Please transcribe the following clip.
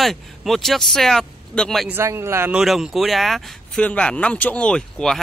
Một chiếc xe được mệnh danh là nồi đồng cối đá, phiên bản 5 chỗ ngồi của.